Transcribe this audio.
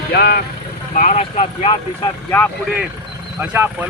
या महाराष्ट्रात, या देशात यापुढे अशा.